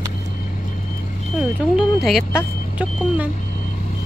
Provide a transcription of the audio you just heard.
이 정도면 되겠다. 조금만.